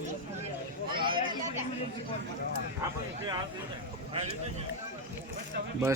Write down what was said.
બસ.